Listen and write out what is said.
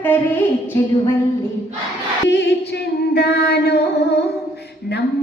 ಕರೆ ಚೆಲುವಲ್ಲಿ ಚೆಂದಾನೋ ನಮ್ಮ.